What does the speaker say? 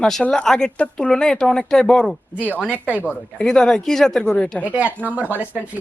মাশাআল্লাহ, আগেরটার তুলনায় এটা অনেকটাই বড়। জি, অনেকটাই বড় এটা। হৃদয় ভাই, কি জাতের গরু এটা? এটা 1 নম্বর হলস্টাইন।